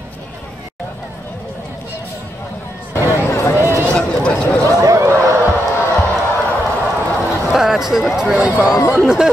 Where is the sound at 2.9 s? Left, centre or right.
Left.